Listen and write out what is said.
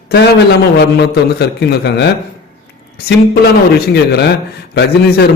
தேவையில்லாம வன்மத்தை வந்து கற்கின்னு இருக்காங்க. சிம்பிளான ஒரு விஷயம் கேட்குறேன். ரஜினி சார்.